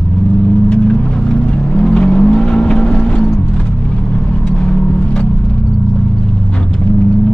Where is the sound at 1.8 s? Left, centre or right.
Left.